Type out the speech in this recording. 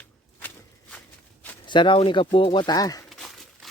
สะเดานี่ก็ปลูกว่าตา